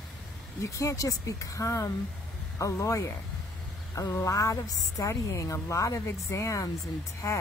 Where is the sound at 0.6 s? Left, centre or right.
Left.